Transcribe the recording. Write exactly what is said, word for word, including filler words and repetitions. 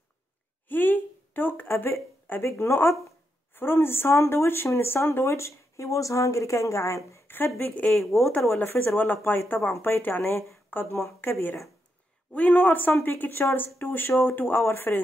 He took a big, a big نقط from the sandwich، من الساندويتش. He was hungry، كان جعان. خد big إيه؟ Water ولا feather ولا bite؟ طبعا bite، يعني إيه؟ قضمة كبيرة. We نقط some pictures to show to our friends.